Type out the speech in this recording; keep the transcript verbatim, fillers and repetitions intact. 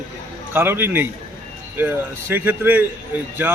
কারোরই নেই। সেক্ষেত্রে যা।